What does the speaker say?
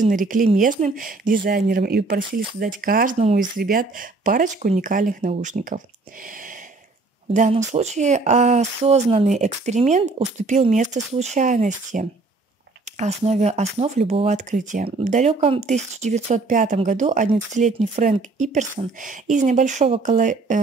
Нарекли местным дизайнером и попросили создать каждому из ребят парочку уникальных наушников. В данном случае осознанный эксперимент уступил место случайности, основе основ любого открытия. В далеком 1905 году 11-летний Фрэнк Ипперсон из небольшого